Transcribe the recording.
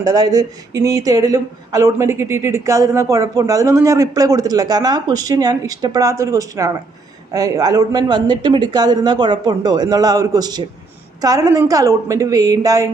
അതായത് ഇനി ഈ തേർഡിലും അലോട്ട്മെൻറ്റ് കിട്ടിയിട്ട് എടുക്കാതിരുന്നാൽ കുഴപ്പമുണ്ടോ? അതിനൊന്നും ഞാൻ റിപ്ലൈ കൊടുത്തിട്ടില്ല. കാരണം ആ ക്വസ്റ്റ്യൻ ഞാൻ ഇഷ്ടപ്പെടാത്തൊരു ക്വസ്റ്റ്യനാണ്. അലോട്ട്മെൻറ്റ് വന്നിട്ടും എടുക്കാതിരുന്നാൽ കുഴപ്പമുണ്ടോ എന്നുള്ള ആ ഒരു ക്വസ്റ്റ്യൻ. കാരണം നിങ്ങൾക്ക് അലോട്ട്മെൻറ്റ് വേണ്ട.